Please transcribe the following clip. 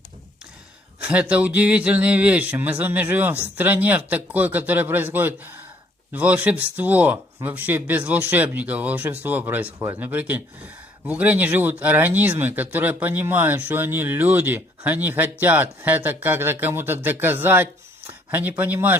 Это удивительные вещи. Мы с вами живем в стране, в такой, которой происходит волшебство. Вообще без волшебников волшебство происходит. Ну прикинь, в Украине живут организмы, которые понимают, что они люди, они хотят это как-то кому-то доказать. Они понимают,